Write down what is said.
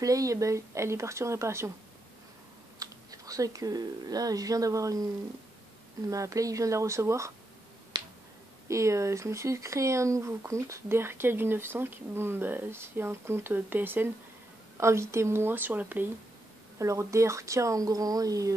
Play, eh ben, elle est partie en réparation. C'est pour ça que là, je viens d'avoir une... Ma Play vient de la recevoir. Et je me suis créé un nouveau compte, DRK du 95. Bon, bah, c'est un compte PSN. Invitez-moi sur la Play. Alors DRK en grand et